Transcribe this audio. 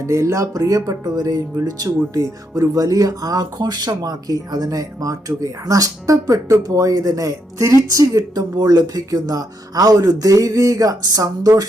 തന്റെ എല്ലാ പ്രിയപ്പെട്ടവരെയും വിളിച്ചുകൂട്ടി ഒരു വലിയ ആഘോഷമാക്കി അതിനെ മാറ്റുകയാണ്. നഷ്ടപ്പെട്ടു പോയതിനെ തിരിച്ചു കിട്ടുമ്പോൾ ലഭിക്കുന്ന ആ ഒരു ദൈവിക സന്തോഷം.